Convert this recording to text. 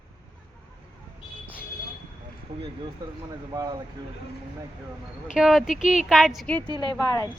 फुगे घेऊस तरच म्हणायचं बाळाला खेळत, मग नाही खेळणार बरं. खेळती की, काळजी घेती लय बाळाची.